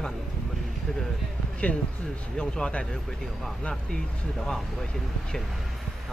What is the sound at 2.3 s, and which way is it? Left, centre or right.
Speech, centre.